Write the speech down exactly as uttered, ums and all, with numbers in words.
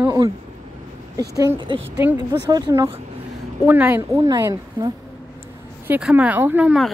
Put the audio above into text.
Und ich denke, ich denk bis heute noch, oh nein, oh nein. Ne? Hier kann man auch noch mal